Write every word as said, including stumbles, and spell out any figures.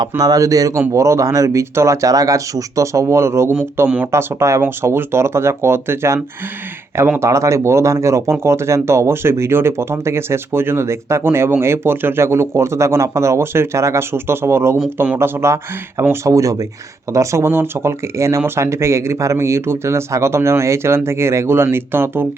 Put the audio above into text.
আপনারা যদি এরকম বড় ধানের বীজতলা চারা গাছ সুস্থ, সবল, রোগমুক্ত, মোটা সোটা এবং সবুজ তরতাজা করতে চান এবং তাড়াতাড়ি বড় ধানকে রোপণ করতে চান, তো অবশ্যই ভিডিওটি প্রথম থেকে শেষ পর্যন্ত দেখতে থাকুন এবং এই পরিচর্যাগুলো করতে থাকুন। আপনাদের অবশ্যই চারা গাছ সুস্থ, সবল, রোগমুক্ত, মোটাসোটা এবং সবুজ হবে। তো দর্শক বন্ধুগণ, সকলকে N M scientific agri farming YouTube চ্যানেলে স্বাগতম জানাই। এই চ্যানেল থেকে রেগুলার নিত্য নতুন।